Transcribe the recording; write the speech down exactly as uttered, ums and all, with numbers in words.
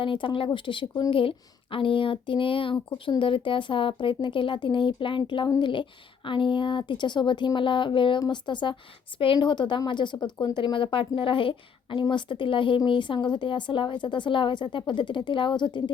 आणि चांगल्या गोष्टी शिकून घेईल. आणि तिने खूप सुंदररित्या असा प्रयत्न केला, तिनेही प्लांट लावून दिले आणि तिच्यासोबतही मला वेळ मस्त असा स्पेंड होत होता. माझ्यासोबत कोणतरी माझा पार्टनर आहे आणि मस्त तिला हे मी सांगत होते असं लावायचं तसं लावायचं, त्या पद्धतीने ती लावत होती.